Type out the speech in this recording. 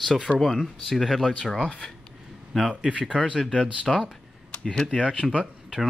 So for one, see the headlights are off. Now, if your car's at a dead stop, you hit the action button, turn